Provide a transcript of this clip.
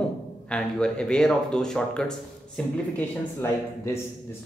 And you are aware of those shortcuts. Simplifications like this.